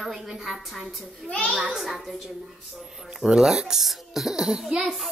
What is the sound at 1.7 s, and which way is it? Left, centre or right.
A child's voice, centre.